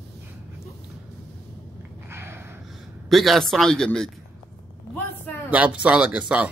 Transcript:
Big ass sound you can make. What sound? That sound like a sound.